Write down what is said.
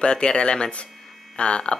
Peltier elements.